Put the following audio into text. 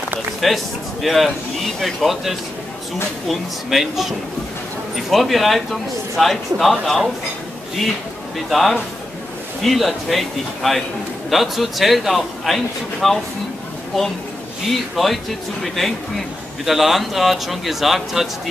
Das Fest der Liebe Gottes zu uns Menschen. Die Vorbereitungszeit darauf, die bedarf vieler Tätigkeiten. Dazu zählt auch einzukaufen, um die Leute zu bedenken, wie der Landrat schon gesagt hat, die